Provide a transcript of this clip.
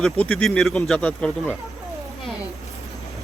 প্রতিদিন এরকম যাতায়াত করো তোমরা? হ্যাঁ।